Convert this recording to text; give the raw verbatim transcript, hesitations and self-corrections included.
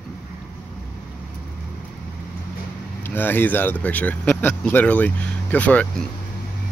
Uh, he's out of the picture. Literally. Go for it.